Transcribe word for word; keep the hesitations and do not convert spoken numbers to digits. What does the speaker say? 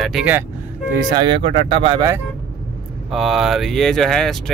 ठीक है। तो इस हाईवे को tata bye bye. और ये जो है।